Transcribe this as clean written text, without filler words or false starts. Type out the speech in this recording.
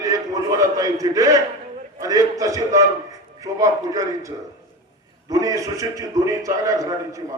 एक उज्ज्वलाताई थिटे आणि एक तहसीलदार शोभा पुजारीचं. दोन्ही सुशिक्षित, दोन्ही चांगल्या घराण्याची.